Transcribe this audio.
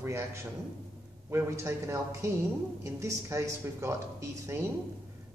Reaction where we take an alkene, in this case we've got ethene,